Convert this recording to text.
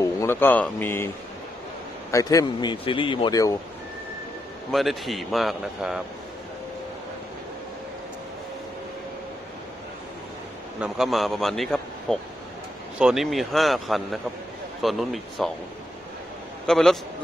งแล้วก็มี item มีซีรีส์โมเดล ไม่ได้ถี่มากนะครับ นำเข้ามาประมาณนี้ครับ6โซนนี้มี5คันนะครับโซนนู้นอีก2ก็เป็นรถ